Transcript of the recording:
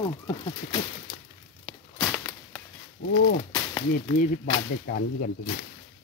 โอ้ มีด 20 บาทได้การคือกันตัวนี้